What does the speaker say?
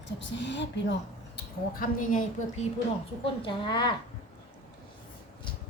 แซ่บๆพี่น้องขอคำใหญ่ๆเพื่อพี่ผู้น้องทุกคนจ้า